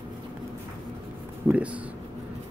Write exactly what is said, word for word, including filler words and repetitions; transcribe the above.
Who this?